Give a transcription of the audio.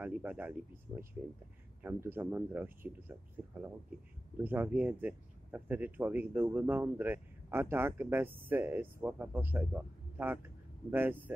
Badali Pismo Święte. Tam dużo mądrości, dużo psychologii, dużo wiedzy. To wtedy człowiek byłby mądry, a tak bez Słowa Bożego, tak bez